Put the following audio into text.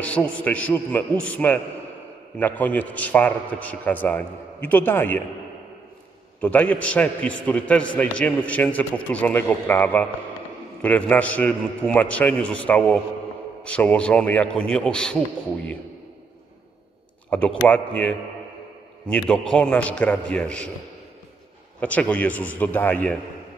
Szóste, siódme, ósme i na koniec czwarte przykazanie. I dodaje przepis, który też znajdziemy w Księdze Powtórzonego Prawa, które w naszym tłumaczeniu zostało przełożone jako nie oszukuj, a dokładnie nie dokonasz grabieży. Dlaczego Jezus dodaje?